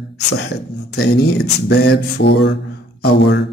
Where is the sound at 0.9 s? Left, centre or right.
Left.